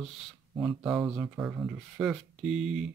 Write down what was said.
1,550.